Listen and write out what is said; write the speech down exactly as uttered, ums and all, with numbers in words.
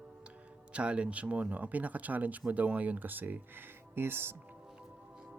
Challenge mo, no? Ang pinaka-challenge mo daw ngayon kasi is